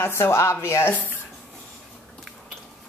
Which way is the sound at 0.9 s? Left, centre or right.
Left.